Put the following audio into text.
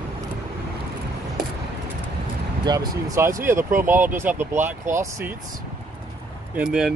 Grab a seat inside. So yeah, the Pro model does have the black cloth seats. And then